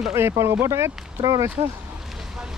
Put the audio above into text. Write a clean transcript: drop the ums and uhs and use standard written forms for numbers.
नेपालको बाटो यत्रो रहेछ।